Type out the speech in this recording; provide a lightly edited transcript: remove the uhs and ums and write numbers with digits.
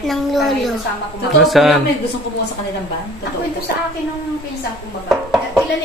Ng lolo. Kasama ko Nasaan? Totoo po yan, may gustong kumuha sa kanilang van? Totoo Ang kwento sa akin nung pinsan kong babae. Ilan.